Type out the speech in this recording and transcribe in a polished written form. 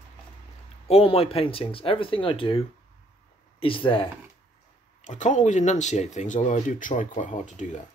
All my paintings, everything I do is there. I can't always enunciate things, although I do try quite hard to do that.